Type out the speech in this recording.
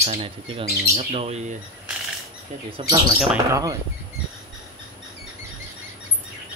Tay này thì chỉ cần gấp đôi cái hiệu suất đất là các bạn có rồi.